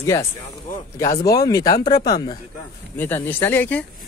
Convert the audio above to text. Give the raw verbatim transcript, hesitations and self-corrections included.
Gaz. Gazi bor. Gazi bormi? Metan, propanmi? Metan. Metan nechtalik aka?